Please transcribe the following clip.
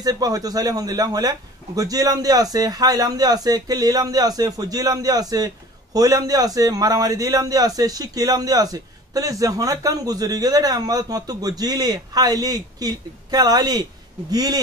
Hísabe hoitó sailé hondilla hoilé, goijjílam de asé, háilam de asé, kélilam de asé, foijjílam de asé, hoilam de asé, maramari dilam de asé, cíkkilam de asé. Tóile ze honó ekkán guzori giyé de thaim mazé tuáñttú goijjíli, háili, kélaili, gíli,